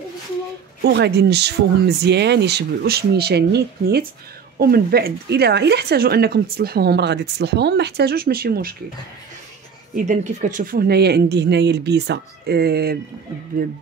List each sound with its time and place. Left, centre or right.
0.8 s speech: right
10.0 s speech: right